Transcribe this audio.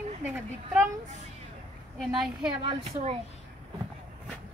They have big trunks, and I have also.